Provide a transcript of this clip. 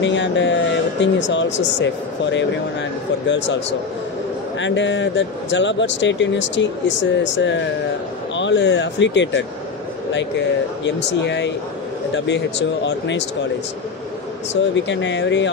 And everything is also safe for everyone and for girls also. And the Jalal-Abad State University is all affiliated, like MCI, WHO organized college. So we can every